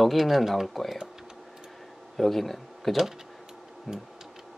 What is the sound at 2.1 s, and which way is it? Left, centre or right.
Speech, centre.